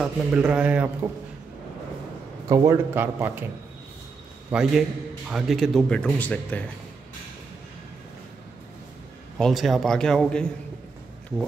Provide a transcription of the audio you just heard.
साथ में मिल रहा है आपको covered car parking. तो आइए आगे के दो बेडरूम्स देखते हैं। हॉल से आप आगे आओगे तो।